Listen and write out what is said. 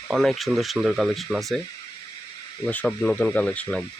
অনেক সুন্দর সুন্দর কালেকশন আছে, এগুলো সব নতুন কালেকশন একদম।